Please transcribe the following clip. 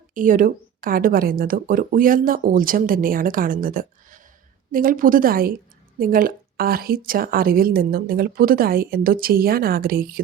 ഈ ഒരു കാർഡ് പറയുന്നത് ഒരു ഉയർന്ന ഊർജം തന്നെയാണ് കാണുന്നത്. നിങ്ങൾ പുതുതായി നിങ്ങൾ അർഹിച്ച അറിവിൽ നിന്നും നിങ്ങൾ പുതുതായി എന്തോ ചെയ്യാൻ ആഗ്രഹിക്കുന്നു.